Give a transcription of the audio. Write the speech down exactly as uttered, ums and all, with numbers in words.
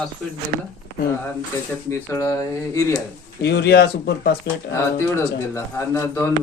Phosphate दिलं आणि त्याच्यात मिसळ हे urea. Urea, super phosphate. हा, तेवढंच दिलं आणि दोन.